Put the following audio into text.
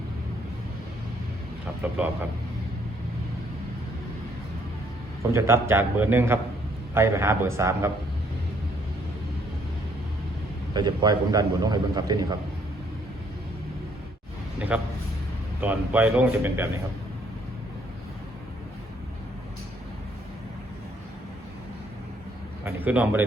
ครับรอบๆครับ ผมจะตัดจากเบอร์1ครับไปหาเบอร์3ครับ เราจะปล่อยผมด้านบนลงให้เบิ่งครับที่นี่ครับ นี่ครับ ตอนปล่อยลงจะเป็นแบบนี้ครับ อันนี้คือน้องบริ